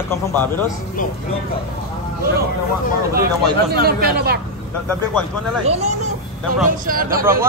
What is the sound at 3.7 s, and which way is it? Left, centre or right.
Speech, right.